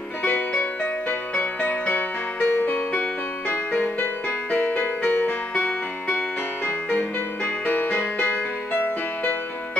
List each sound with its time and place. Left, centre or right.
0.2 s music: left
3.4 s music: left
7.6 s music: left